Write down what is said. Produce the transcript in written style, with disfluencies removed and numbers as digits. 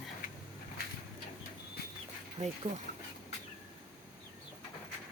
Aray ko.